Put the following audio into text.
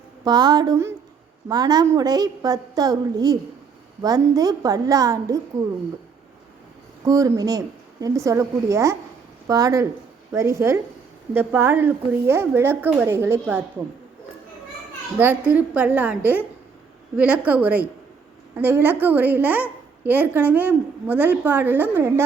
பாடும் மனமுடை பத்தருளீர் வந்து பல்லாண்டு கூறுமினே என்று சொல்லக்கூடிய பாடல் வரிகள். இந்த பாடலுக்குரிய விளக்க உரைகளை பார்ப்போம். இந்த திருப்பல்லாண்டு விளக்க உரை. அந்த விளக்க உரையில் ஏற்கனவே முதல் பாடலும் ரெண்டாவது.